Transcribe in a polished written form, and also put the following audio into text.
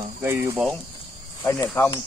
Cây 4, cây này không.